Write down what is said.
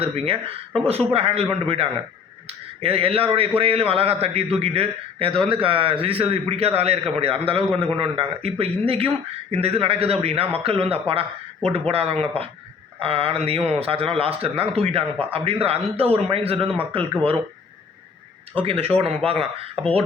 பார்த்துருப்பீங்க. ரொம்ப சூப்பராக ஹேண்டில் பண்ணிட்டு போயிட்டாங்க. எல்லாருடைய குறைகளையும் அழகாக தட்டி தூக்கிட்டு நேற்று வந்து விஜய் சேதுபதி பிடிக்காத ஆளே இருக்க முடியாது, அந்த அளவுக்கு வந்து கொண்டு வந்துட்டாங்க. இப்போ இன்றைக்கும் இந்த இது நடக்குது அப்படின்னா மக்கள் வந்து அப்பாடா ஓட்டு போடாதவங்கப்பா, ஆனந்தியும் சாச்சனா லாஸ்ட் இருந்தாங்க தூக்கிட்டாங்கப்பா அப்படின்ற அந்த ஒரு மைண்ட் செட் வந்து மக்களுக்கு வரும். ஓகே, இந்த ஷோ நம்ம பார்க்கலாம். அப்போ.